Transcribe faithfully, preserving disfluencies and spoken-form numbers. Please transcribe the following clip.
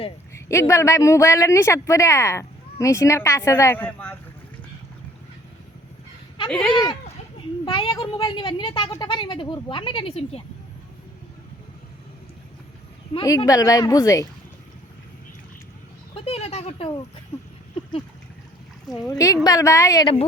ইকবাল ভাই মোবাইলের নিশাত পড়ে মেশিনের কাছে যায়। ভাই এখন মোবাইল নিবেন, নিলে তাকরটা পানির মধ্যে ভরবো। আপনি এটা নিছুন কি? ইকবাল ভাই বুঝে। ক্ষতি হলো তাকরটা হোক। ইকবাল ভাই এটা।